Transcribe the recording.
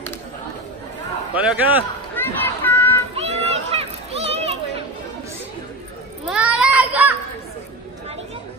马里哥。马来哥。